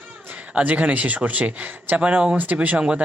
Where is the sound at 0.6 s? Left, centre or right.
Right.